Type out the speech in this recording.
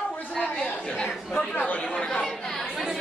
Where's Olivia?